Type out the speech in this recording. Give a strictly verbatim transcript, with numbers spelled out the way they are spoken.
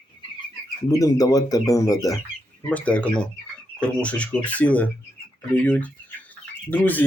Будемо давати Т Б М В Д. Бачите, як воно кормушечку обсіли, плюють. Друзі.